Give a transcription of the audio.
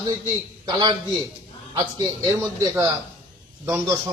রাজনৈতিক কালার দিয়ে আজকে এর মধ্যে একটা দ্বন্দ্ব।